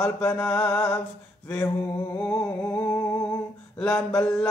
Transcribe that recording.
על פניו, והוא לן.